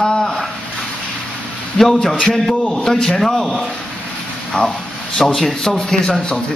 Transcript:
右脚全部对前后。好，手先手贴身，手贴。